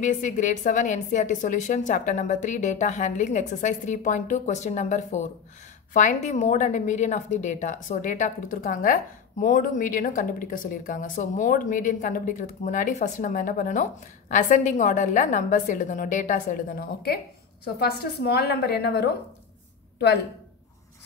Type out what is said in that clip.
CBSE Grade 7 NCERT Solution Chapter number 3 Data Handling Exercise 3.2 Question number 4. Find the mode and median of the data. So data கொடுத்துருக்காங்க, மோடும் மீடியனும் கண்டுபிடிக்க சொல்லியிருக்காங்க. So mode median கண்டுபிடிக்கிறதுக்கு முன்னாடி first நம்ம என்ன பண்ணணும்? Ascending ஆர்டரில் நம்பர்ஸ் எழுதணும், டேட்டாஸ் எழுதணும். Okay, so first small number என்ன வரும்? 12.